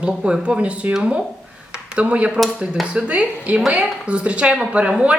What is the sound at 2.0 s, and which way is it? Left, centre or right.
Speech, right.